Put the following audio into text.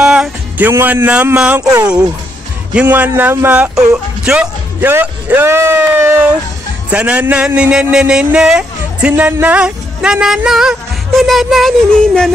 Ke ngwana mang o? Ke ngwana mang o? Jo yo yo. Tanana ni ne ne ne ne. Tinana na na na na na na na.